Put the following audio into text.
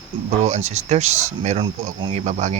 Bro and sisters, meron po akong ibabahagi.